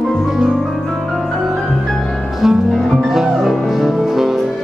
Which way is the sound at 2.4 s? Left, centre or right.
Centre.